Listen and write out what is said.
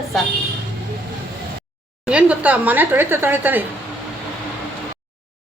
ಸಾಕು. ಏನು ಗೊತ್ತಾ, ಮನೆ ತೊಳಿತಾ ತೊಳಿತಾನೆ.